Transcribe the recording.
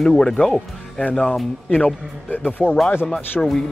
Knew where to go. And, you know, the four rise, I'm not sure we